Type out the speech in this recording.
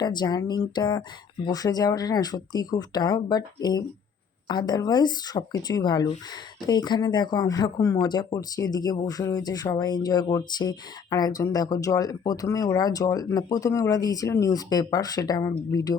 জার্নিংটা বসে যাওয়াটা না সত্যিই খুব tough, but otherwise সব কিছুই ভালো। তো এখানে দেখো আমরা খুব মজা করছি, ওদিকে বসে রয়েছে সবাই এনজয় করছে। আর একজন দেখো জল, প্রথমে ওরা জল না, প্রথমে ওরা দিয়েছিল নিউজ পেপার, সেটা আমার ভিডিও।